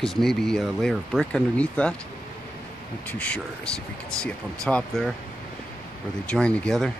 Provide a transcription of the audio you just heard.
Is maybe a layer of brick underneath that. Not too sure. See if we can see up on top there where they join together.